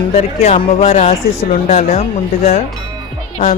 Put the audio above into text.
అందరికీ అమ్మవారి ఆశీస్సులు ఉండాలి ముందుగా.